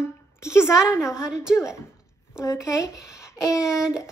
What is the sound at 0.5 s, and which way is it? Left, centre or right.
Speech, left.